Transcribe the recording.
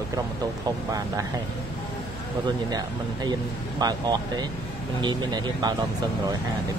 ក្រុមម៉ូតូធំបានដែរ។ បើសិនជាអ្នកមិនហ៊ានបើកអស់ទេ មិនងាយមានអ្នកហ៊ានបើកដល់ម៉ាស៊ីន150ទេ។